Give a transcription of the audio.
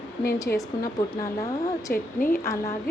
నేను చేసుకున్న పుట్నాల చట్నీ అలాగే.